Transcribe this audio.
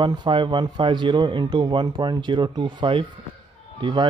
15150 into 1.025 divide.